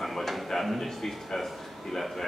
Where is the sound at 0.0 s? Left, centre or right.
Centre.